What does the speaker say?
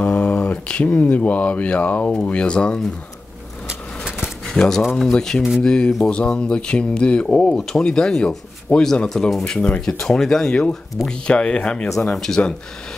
Kimdi bu abi ya? Yazan da kimdi? Bozan da kimdi? Oo, Tony Daniel. O yüzden hatırlamamışım demek ki. Tony Daniel bu hikayeyi hem yazan hem çizen.